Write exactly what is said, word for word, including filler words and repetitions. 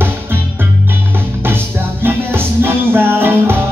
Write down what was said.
Stop your messing around.